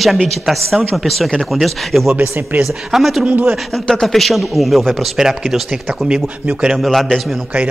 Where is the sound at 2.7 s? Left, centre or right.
Centre.